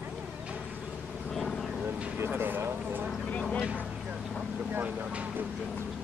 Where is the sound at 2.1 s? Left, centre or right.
Right.